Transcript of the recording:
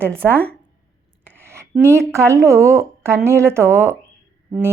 తెలుసా? నీ కళ్ళు కన్నీళ్ళతో.